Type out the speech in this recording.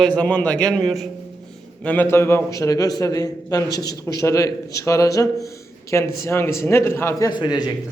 Zaman da gelmiyor. Mehmet abi bana kuşları gösterdi. Ben çıt çıt kuşları çıkaracağım. Kendisi hangisi nedir harfiyen söyleyecektir.